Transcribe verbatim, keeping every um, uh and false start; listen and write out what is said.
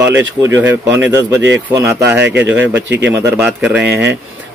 College को जो है पौने दस बजे एक फ़ोन आता है कि जो है बच्ची के मदर बात कर रहे हैं।